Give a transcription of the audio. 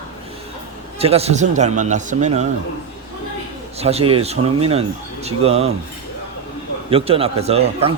제가 스승 잘 만났으면은 사실 손흥민은 지금 역전 앞에서.